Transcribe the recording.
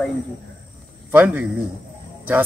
Find you? Finding me, just